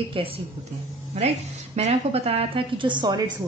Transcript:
कैसे होते हैं, राइट। मैंने आपको बताया था कि जो सॉलिड्स।